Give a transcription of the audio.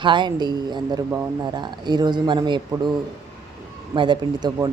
Hi అండి, అందరూ బాగున్నారా? ఈరోజు మనం ఎప్పుడు మైదాపిండితో.